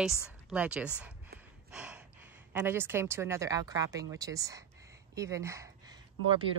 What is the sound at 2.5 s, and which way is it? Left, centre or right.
Speech, centre.